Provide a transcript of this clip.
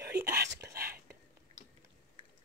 I already asked that.